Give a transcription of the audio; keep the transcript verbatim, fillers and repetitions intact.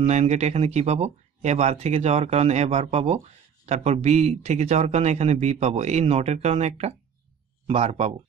NAND গেটে এখানে কি পাবো? এ বার থেকে যাওয়ার কারণে এ বার পাবো, তারপর বি থেকে যাওয়ার কারণে এখানে বি পাবো, এই নটের কারণে একটা বার পাবো।